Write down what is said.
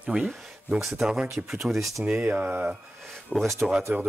Oui. Donc c'est un vin qui est plutôt destiné aux restaurateurs de